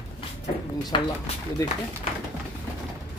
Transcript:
इंशाल्लाह। ये देखिए।